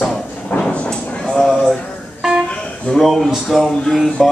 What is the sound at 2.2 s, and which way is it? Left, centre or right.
Music, centre.